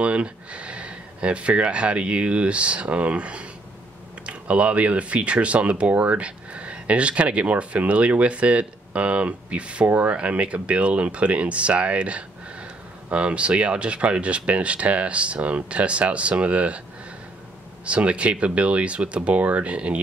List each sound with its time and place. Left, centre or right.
0.0 s speech: right
17.8 s speech: right